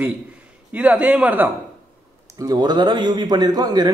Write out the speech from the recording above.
இது அதே மாதிரி தான். இங்கே ஒரு தடவை யூவி பண்ணியிருக்கோம், இங்கே.